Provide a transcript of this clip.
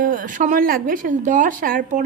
সময় লাগবে, সে 10 আর 15।